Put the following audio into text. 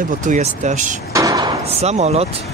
Bo tu jest też samolot.